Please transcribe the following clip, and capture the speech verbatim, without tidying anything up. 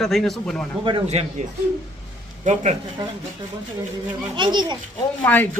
થઈને શું બનવાના? શું બનવું છે એમ કે? Doctor. Engineer. Oh my.